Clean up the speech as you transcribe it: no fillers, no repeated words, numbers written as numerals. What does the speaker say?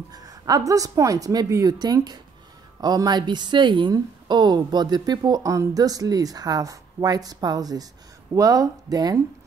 At this point, maybe you think or might be saying, oh, but the people on this list have white spouses. Well, then,